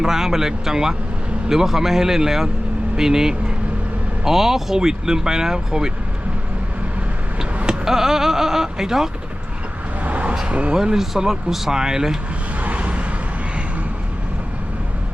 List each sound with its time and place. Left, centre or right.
0.0 s speech: centre
7.9 s speech: centre
10.0 s vehicle: right
10.4 s speech: right
10.9 s speech: centre
12.6 s vehicle: right